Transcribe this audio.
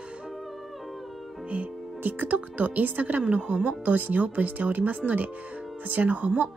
TikTok と Instagram の方も同時にオープンしておりますので、そちらの方も。